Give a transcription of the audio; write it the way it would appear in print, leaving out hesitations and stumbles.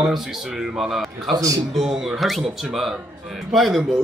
할 수 있을 만한 가슴 운동을 할 순 없지만, 예. 픽파이는 뭐.